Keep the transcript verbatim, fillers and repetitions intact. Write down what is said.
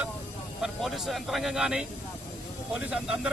మరి పోలీసు యంత్రాంగం కానీ పోలీసు అందరూ.